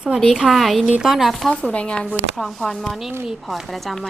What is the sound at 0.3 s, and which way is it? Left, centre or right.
Speech, centre.